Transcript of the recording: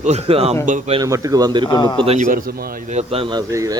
ஒரு 50 பயணம் மட்டுக்கு வந்திருக்கேன். 35 வருஷமாக இதை தான் நான் செய்கிறேன்.